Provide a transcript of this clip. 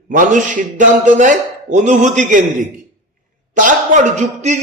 মানুষ সিদ্ধান্ত নেয় অনুভূতি কেন্দ্রিক, তারপর যুক্তি।